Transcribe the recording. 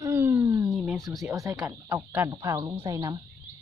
นี่แม่สูสิเอาใส่กัน เอาก้านบักพร้าวลงใส่นำ